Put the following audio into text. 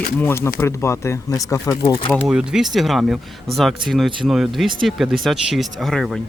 Можна придбати Nescafe Gold вагою 200 грамів за акційною ціною 256 гривень.